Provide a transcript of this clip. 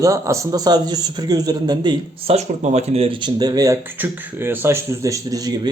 Aslında sadece süpürge üzerinden değil, saç kurutma makineleri içinde veya küçük saç düzleştirici gibi.